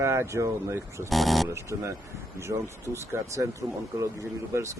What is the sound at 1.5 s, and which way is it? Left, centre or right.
Speech, right.